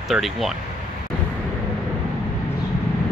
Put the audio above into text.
31.